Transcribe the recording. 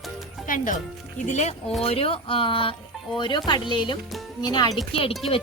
കണ്ടോ, ഇതില് ഓരോ പടലയിലും ഇങ്ങനെ അടുക്കി അടുക്കി.